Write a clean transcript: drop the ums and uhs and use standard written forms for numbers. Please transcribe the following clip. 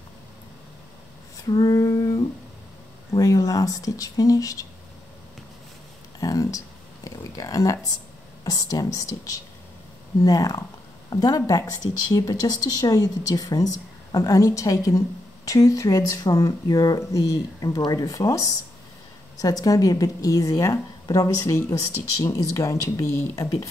Through where your last stitch finished, and there we go, and that's a stem stitch. Now I've done a back stitch here, but just to show you the difference, I've only taken 2 threads from the embroidery floss, so it's going to be a bit easier, but obviously your stitching is going to be a bit